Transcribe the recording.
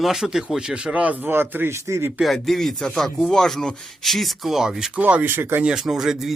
Ну, а що ти хочеш? Раз, два, три, чотири, п'ять. Дивіться, так, уважно. Шість клавіш. Клавіші, звісно, вже дві.